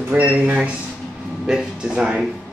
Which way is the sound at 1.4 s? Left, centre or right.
Centre.